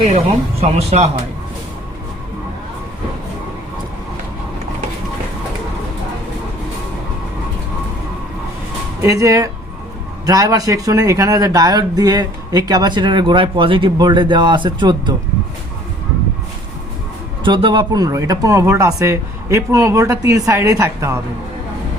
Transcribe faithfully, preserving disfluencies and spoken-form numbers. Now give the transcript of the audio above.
এরকম সমস্যা হয়। এই যে ড্রাইভার সেকশনে এখানে যে ডায়োড দিয়ে এই ক্যাপাসিটারের গোড়ায় পজিটিভ ভোল্টেজ দেওয়া আছে চোদ্দো, চোদ্দো বা পনেরো, এটা পনেরো ভোল্ট আছে। এই পনেরো ভোল্টটা তিন সাইডেই থাকতে হবে।